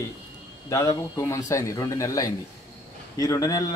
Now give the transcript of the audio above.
దాదాపు 2 మంత్స్ అయింది, 2 నెలలు అయింది. ఈ 2 నెలల.